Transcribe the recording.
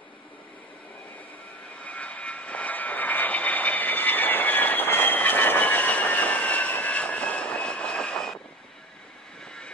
(no speech)